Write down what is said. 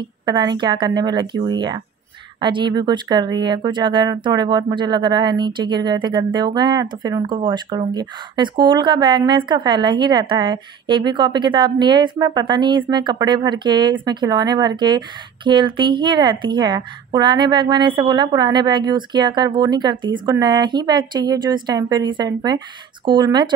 पता नहीं क्या करने में लगी हुई है, अजीब ही कुछ कर रही है। कुछ अगर थोड़े बहुत मुझे लग रहा है नीचे गिर गए थे, गंदे हो गए हैं, तो फिर उनको वॉश करूँगी। स्कूल का बैग ना इसका फैला ही रहता है, एक भी कॉपी किताब नहीं है इसमें, पता नहीं इसमें कपड़े भर के, इसमें खिलौने भर के खेलती ही रहती है। पुराने बैग मैंने इसे बोला पुराने बैग यूज़ किया कर, वो नहीं करती, इसको नया ही बैग चाहिए जो इस टाइम पे रिसेंट में स्कूल में।